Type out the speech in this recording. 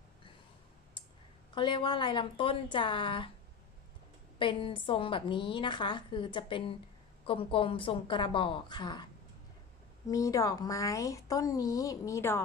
เขาเรียกว่าอะไรลำต้นจะ เป็นทรงแบบนี้นะคะ คือจะเป็นกลมๆทรงกระบอกค่ะ มีดอกไม้ต้นนี้มีดอก